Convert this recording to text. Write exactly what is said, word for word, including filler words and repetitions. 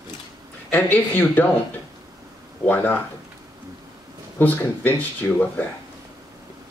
And if you don't, why not? Who's convinced you of that?